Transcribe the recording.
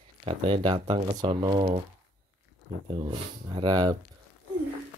Katanya datang ke sono gitu, harap.